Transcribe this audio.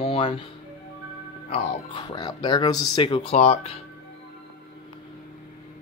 On. Oh crap, there goes the Seiko clock.